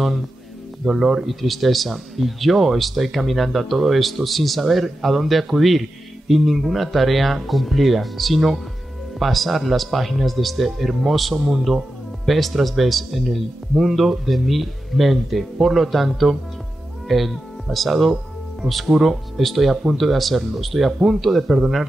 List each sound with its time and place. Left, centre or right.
0.8 s speech: centre
1.2 s speech: centre